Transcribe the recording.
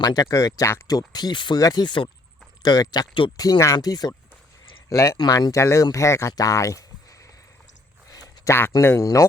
มันจะเกิดจากจุดที่เฟื้อที่สุด เกิดจากจุดที่งามที่สุด และมันจะเริ่มแพร่กระจาย จากหนึ่งนก